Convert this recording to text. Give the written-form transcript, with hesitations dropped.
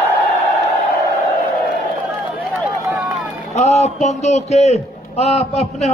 आप बंदों के आप अपने।